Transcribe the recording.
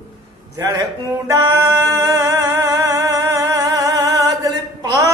जळ ऊंडा।